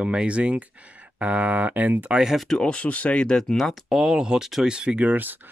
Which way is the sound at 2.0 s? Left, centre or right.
Centre.